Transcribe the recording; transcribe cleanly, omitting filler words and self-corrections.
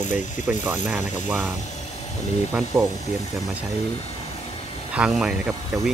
ไปคลิปกันก่อนหน้านะครับว่า ตอนนี้บ้านโป่งเตรียมจะมาใช้ ทางใหม่นะครับจะวิ่ง